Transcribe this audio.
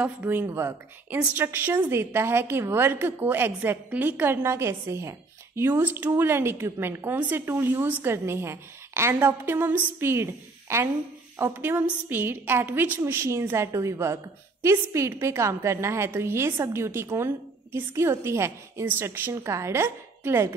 Of doing work. Instructions देता है कि वर्क को एग्जैक्टली करना कैसे है। Use tool and equipment, कौन से टूल यूज करने हैं, and the optimum speed at which machines are to be work, किस स्पीड पे काम करना है। तो ये सब ड्यूटी कौन किसकी होती है? Instruction card clerk.